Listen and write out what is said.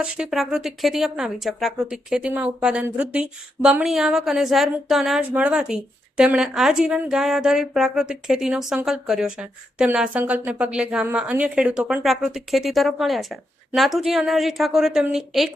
વર્ષથી પ્રાકૃતિક ખેતી અપનાવી છે. પ્રાકૃતિક ખેતીમાં ઉત્પાદન વૃદ્ધિ, બમણી આવક અને ઝેરમુક્ત અનાજ મળવાથી તેમણે આજીવન ગાય આધારિત પ્રાકૃતિક ખેતીનો સંકલ્પ કર્યો છે. તેમના આ સંકલ્પને પગલે ગામમાં અન્ય ખેડૂતો પણ પ્રાકૃતિક ખેતી તરફ વળ્યા છે. નાથુજી અનાજી ઠાકોરે તેમની એક